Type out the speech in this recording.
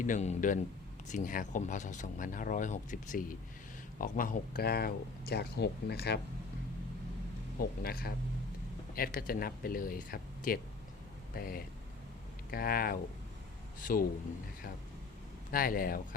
1 เดือนสิงหาคมพศ 2564 ออกมา 69 จาก 6 นะครับ 6 นะครับ แอดก็จะนับไปเลยครับ 7 8 9 0 นะครับ ได้แล้วครับ